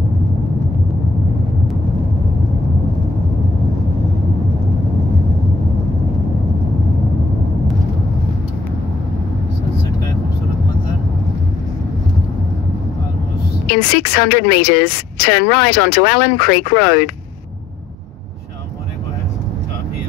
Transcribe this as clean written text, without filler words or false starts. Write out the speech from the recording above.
Sunset का एक खूबसूरत मंजर। Almost In 600 meters, turn right onto Allen Creek Road. शाम होने को है, काफ़ी।